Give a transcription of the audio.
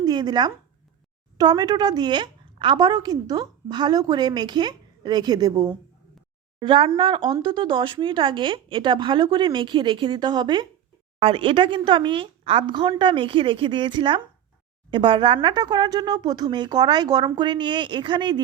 দিয়ে দিলাম। টমেটোটা দিয়ে আবারও কিন্তু ভালো করে মেখে রেখে দেব। রান্নার অন্তত 10 মিনিট আগে এটা ভালো করে মেখে রেখে দিতে হবে। আর এটা কিন্তু আমি আধ ঘন্টা মেখে রেখে দিয়েছিলাম। এবার রান্নাটা করার জন্য প্রথমে কড়াই গরম করে নিয়ে এখানেই।